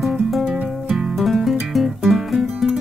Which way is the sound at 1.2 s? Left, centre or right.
Centre.